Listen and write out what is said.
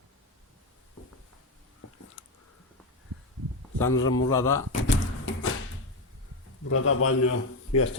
Sanırım burada banyo.